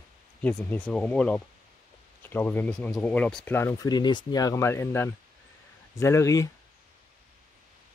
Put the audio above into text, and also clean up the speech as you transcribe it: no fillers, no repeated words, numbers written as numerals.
Wir sind nächste Woche im Urlaub. Ich glaube, wir müssen unsere Urlaubsplanung für die nächsten Jahre mal ändern. Sellerie.